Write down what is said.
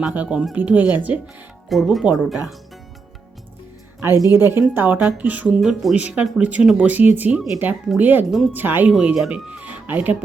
মাখা কমপ্লিট হয়ে গেছে, করব পরোটা। আর এদিকে দেখেন তাওয়াটা কি সুন্দর পরিষ্কার পরিচ্ছন্ন বসিয়েছি, এটা পুড়ে একদম ছাই হয়ে যাবে। আর এটা।